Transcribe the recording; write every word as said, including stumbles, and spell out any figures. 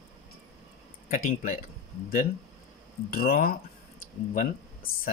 Cutting plier. Then draw one circle.